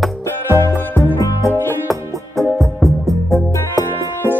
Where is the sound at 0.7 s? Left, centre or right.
Left.